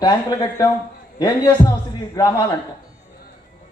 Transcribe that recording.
ట్యాంకులు కట్టాం, ఏం చేస్తాం అసలు ఈ గ్రామాలంటే?